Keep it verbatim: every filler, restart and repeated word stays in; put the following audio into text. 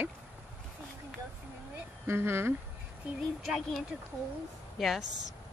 So you can go through it. Mm-hmm. See these gigantic holes? Yes.